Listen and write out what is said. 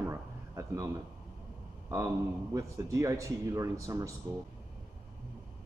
At the moment. With the DIT eLearning Summer School.